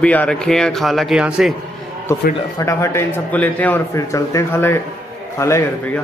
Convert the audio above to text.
भी आ रखे हैं खाला के यहाँ से, तो फिर फटाफट इन सबको लेते हैं और फिर चलते हैं खाला घर पे। क्या?